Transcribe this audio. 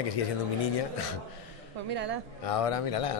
Que sigue siendo mi niña. Pues mírala. Ahora mírala.